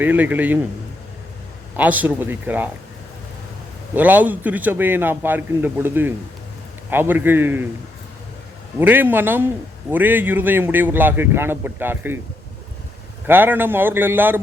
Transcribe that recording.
வேலைகளையும் ஆசீர்வதிக்கிறார். முதலாவது திருச்சபையை நாம் பார்க்கின்ற பொழுது அவர்கள் ஒரே மனம் ஒரே இருதயம் உடையவர்களாக காணப்பட்டார்கள். காரணம், அவர்கள் எல்லாரும்